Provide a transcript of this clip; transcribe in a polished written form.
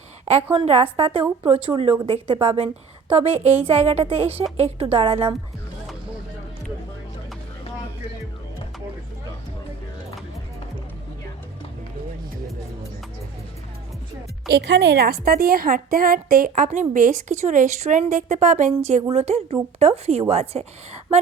এখন রাস্তাতেও প্রচুর লোক দেখতে পাবেন, তবে এই জায়গাটাতে এসে একটু দাঁড়ালাম। এখানে রাস্তা দিয়ে হাঁটতে হাঁটতে আপনি বেশ কিছু রেস্টুরেন্ট দেখতে পাবেন যেগুলোতে রুফটপ ভিউ আছে। মানে।